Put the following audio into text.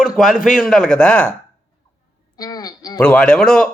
Qualify ఉండాలి కదా. ఇప్పుడు వాడెవడో.